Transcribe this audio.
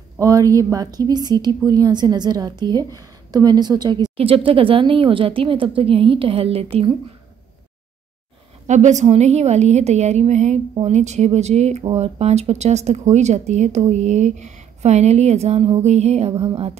और ये बाकी भी सिटी पूरी यहाँ से नज़र आती है। तो मैंने सोचा कि जब तक अज़ान नहीं हो जाती मैं तब तक यहीं टहल लेती हूँ। अब बस होने ही वाली है, तैयारी में है। 5:45 बजे और 5:50 तक हो ही जाती है। तो ये फाइनली अज़ान हो गई है। अब हम आते।